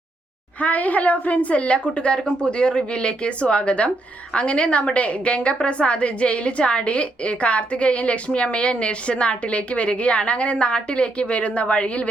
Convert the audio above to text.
Hi hello friends, എല്ലാ കൂട്ടുകാർക്കും പുതിയ റിവ്യൂയിലേക്ക് സ്വാഗതം. അങ്ങനെ നമ്മുടെ ഗംഗപ്രസാദ് ജയിലിൽ ചാടി കാർത്തികയും ലക്ഷ്മി അമ്മയെ അന്വേഷിച്ച് നാട്ടിലേക്ക് വരികയാണ്. അങ്ങനെ നാട്ടിലേക്ക് വരുന്ന വഴിയിൽ